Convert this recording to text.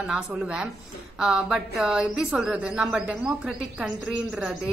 நான் சொல்லுவேன். பட் எப்படி சொல்றது, நம்ம டெமோக்ராட்டிக் கண்ட்ரின்றதே.